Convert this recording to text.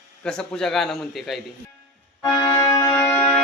कसं पूजा गाणं म्हणते काय ते.